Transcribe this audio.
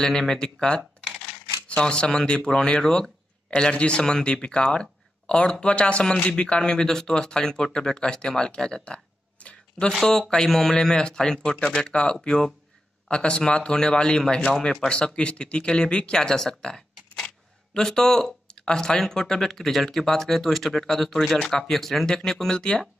लेने में दिक्कत, सांस संबंधी पुराने रोग, एलर्जी संबंधी विकार और त्वचा संबंधी विकार में भी दोस्तों अस्थालिन 4 टैबलेट का इस्तेमाल किया जाता है। दोस्तों कई मामले में अस्थालिन 4 टैबलेट का उपयोग अकस्मात होने वाली महिलाओं में प्रसव की स्थिति के लिए भी किया जा सकता है। दोस्तों अस्थालिन 4 टैबलेट के रिजल्ट की बात करें तो इस टैबलेट का दोस्तों रिजल्ट काफ़ी एक्सीलेंट देखने को मिलती है।